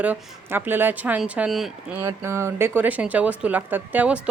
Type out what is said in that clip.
आपल्याला छान छान डेकोरेशनच्या वस्तू लागतात, त्या वस्तू.